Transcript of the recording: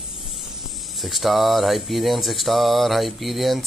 Six star Hyperion, six star Hyperion.